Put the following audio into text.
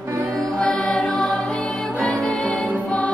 You were only waiting for.